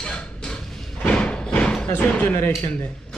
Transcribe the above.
دا سویم جنریشن دی.